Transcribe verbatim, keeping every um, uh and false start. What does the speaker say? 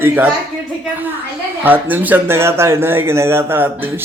ಈಗ ಹತ್ತು ನಿಮಿಷದ ನಗಾತಾಳ, ಇನ್ನ ಆಕಿ ನಗಾತಾಳ ಹತ್ತು ನಿಮಿಷ.